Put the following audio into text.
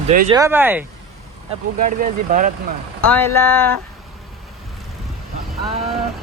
જોઈજો ભાઈ, આ પુગાડવી હજી ભારતમાં. હા, એલા આ.